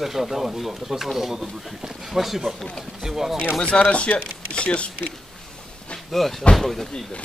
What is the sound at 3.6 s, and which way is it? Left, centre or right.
Speech, left.